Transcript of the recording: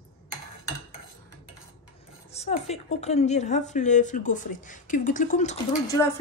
صافي وكنديرها في ال gaufrette. كيف قلت لكم تقدروا ديروها في.